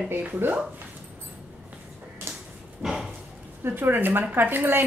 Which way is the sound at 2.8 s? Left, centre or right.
Centre.